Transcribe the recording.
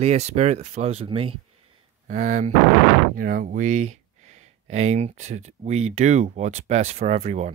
Spirit that flows with me. You know, we do what's best for everyone.